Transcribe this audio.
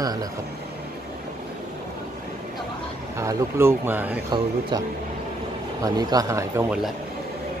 นะครับ พาลูกๆมาให้เขารู้จัก ตอนนี้ก็หายไปหมดแล้ว